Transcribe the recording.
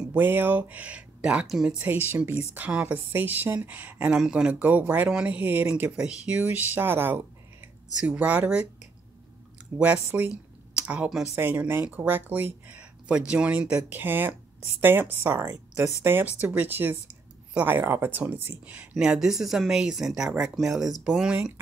Well, documentation beats conversation, and I'm going to go right on ahead and give a huge shout out to Roderick Wesley. I hope I'm saying your name correctly, for joining the Stamps to Riches flyer opportunity. Now, this is amazing. Direct mail is booming.